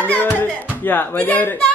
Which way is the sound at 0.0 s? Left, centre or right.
Left.